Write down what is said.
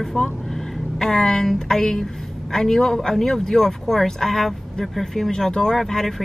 And I knew of Dior, of course. I have their perfume J'adore. I've had it for